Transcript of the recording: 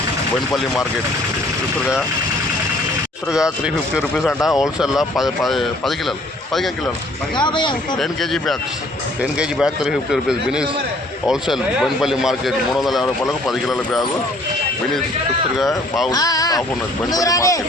Boinapalli market చూస్తారుగా. చూస్తారుగా, 350 rupees అంట హోల్సేల్లో. 10 కిలోలు, 15 కిలోలు, 10 kg bags, 10 kg bag 350 rupees. Beans wholesale, Boinpally market. 350 రూపాయలకు 10 కిలోల బ్యాగు బినీస్. చూస్తారుగా, బాగుంది, షాప్ ఉన్నది బోయినపల్లి మార్కెట్.